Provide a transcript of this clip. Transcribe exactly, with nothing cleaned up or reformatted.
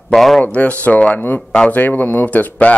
Borrowed this, so I moved. I was able to move this back.